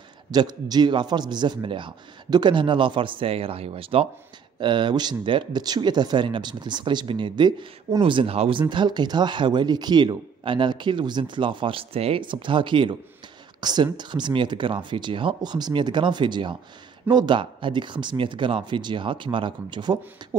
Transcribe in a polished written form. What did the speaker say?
جاك تجي la farce بزاف مليحة. دوكا هنا la farce تاعي راهي واجدة. واش ندير؟ درت شوية تاع فرينه باش ما تلصقليش بين يدي ونوزنها. وزنتها لقيتها حوالي كيلو. أنا كي وزنت la farce تاعي صبتها كيلو. قسمت 500 غرام في جهة و500 غرام في جهة. نوضع هذيك 500 غرام في جهة كما راكم تشوفوا.